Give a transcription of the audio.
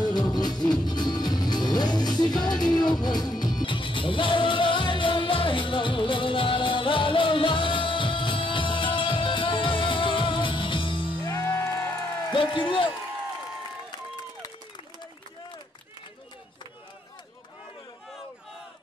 Dank jullie wel.